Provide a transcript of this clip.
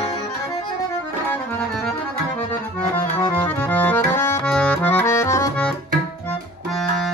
(no speech)